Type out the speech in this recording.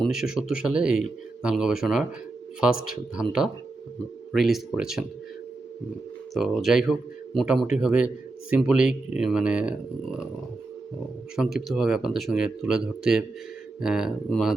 1970 সালে এই ধান গবেষণার ফার্স্ট ধানটা রিলিজ করেছেন। তো যাই হোক, মোটামুটিভাবে সিম্পলি মানে সংক্ষিপ্তভাবে আপনাদের সঙ্গে তুলে ধরতে।